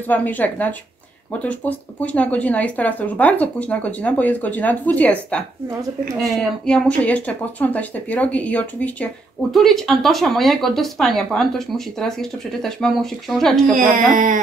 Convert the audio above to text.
Z wami żegnać, bo to już późna godzina jest teraz, to już bardzo późna godzina, bo jest godzina 20. No, za 15. Ja muszę jeszcze posprzątać te pierogi i oczywiście utulić Antosia mojego do spania, bo Antoś musi teraz jeszcze przeczytać mamusi książeczkę, nie. Prawda?